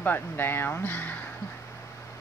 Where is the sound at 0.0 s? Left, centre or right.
Left.